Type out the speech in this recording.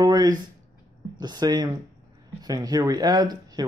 Always the same thing. Here we add, here